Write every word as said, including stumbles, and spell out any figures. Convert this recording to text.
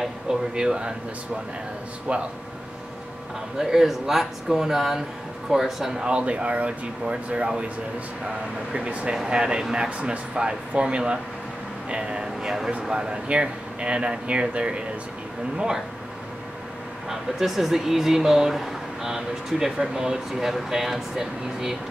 Overview on this one as well. Um, there is lots going on, of course, on all the R O G boards, there always is. Um, I previously had a Maximus five formula, and yeah, there's a lot on here, and on here there is even more. Um, but this is the easy mode. Um, there's two different modes. You have advanced and easy.